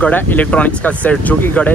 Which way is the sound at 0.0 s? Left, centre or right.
Left.